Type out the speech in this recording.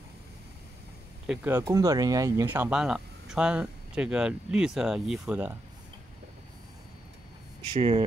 这个工作人员已经上班了，穿这个绿色衣服的是。